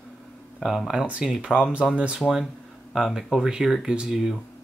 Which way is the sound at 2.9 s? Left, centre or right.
Centre.